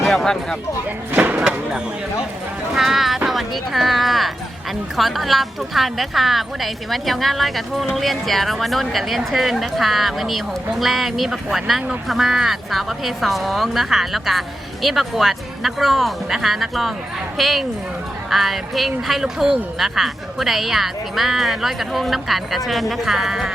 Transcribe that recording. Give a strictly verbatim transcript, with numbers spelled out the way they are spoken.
แนวพันธุ์ครับ ค่ะ สวัสดีค่ะ อันขอต้อนรับทุกท่านนะคะ ผู้ใดสิมาเที่ยวงานลอยกระทงโรงเรียนเจียรวนนท์กับเรียนเชิญนะคะมื้อนี้หกโมงแรกมีประกวดนั่งนพมาศสาวประเภทสองนะคะ แล้วก็มีประกวดนักร้องนะคะ นักร้องเพลงอ่าเพลงไทยลูกทุ่งนะคะ ผู้ใดอยากสิมาลอยกระทงน้ำกันกระเชิญนะคะ